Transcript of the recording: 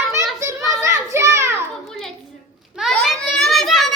Mehmet Durmaz amca. Kabul etsin. Mehmet Durmaz.